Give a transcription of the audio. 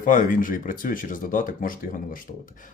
він же і працює через додаток, можете його налаштовувати.